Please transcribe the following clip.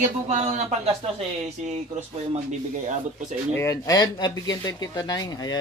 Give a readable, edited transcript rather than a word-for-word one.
Bigyan po pa ako ng panggastos eh, si Cruz po yung magbibigay abot po sa inyo. Ayan, ayan, bigyan tayo kita, Nay. Ayan.